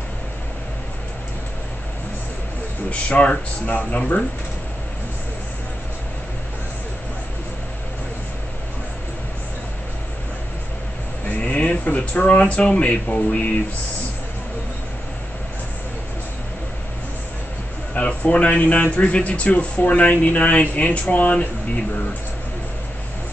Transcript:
For the Sharks, not numbered. And for the Toronto Maple Leafs, out of 499, 352 of 499, Antoine Bieber.